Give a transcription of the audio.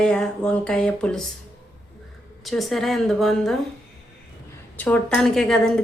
వంకాయ పులుసు చూసారా ఎంత బాగుందో? చూడటానికే కదండి.